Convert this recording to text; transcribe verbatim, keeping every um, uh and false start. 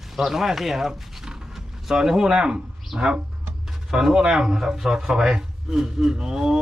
สอดออกมาสิครับ สอดในหูน้ำนะครับ สอดในหูน้ำนะครับ สอดเข้าไป อืมอืมอ๋อ